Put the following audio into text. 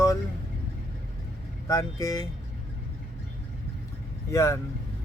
Tanke. Yan.